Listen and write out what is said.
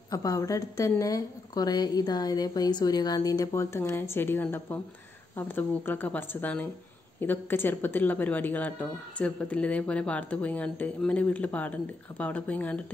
അപ്പോൾ അവിടെ അടുത്ത് തന്നെ കുറേ ഇതേപോലെ ഈ സൂര്യകാന്തിന്റെ പോലത്തെ അങ്ങനെ ചെടി കണ്ടപ്പം അവിടുത്തെ പൂക്കളൊക്കെ പറിച്ചതാണ്. ഇതൊക്കെ ചെറുപ്പത്തിലുള്ള പരിപാടികളാട്ടോ. ചെറുപ്പത്തിൽ ഇതേപോലെ പാടത്ത് പോയി കണ്ടിട്ട്, അമ്മേന്റെ വീട്ടിൽ പാടുണ്ട്, അപ്പോൾ അവിടെ പോയി കണ്ടിട്ട്.